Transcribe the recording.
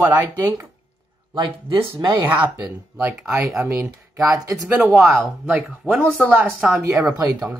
What I think, like, this may happen. Like, I mean, guys, it's been a while. Like, when was the last time you ever played Donkey